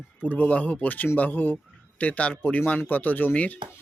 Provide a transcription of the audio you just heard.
পূর্ব বাহু, পশ্চিম বাহুতে তার পরিমাণ কত জমির।